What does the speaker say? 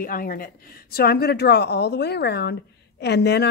Iron it. So I'm going to draw all the way around, and then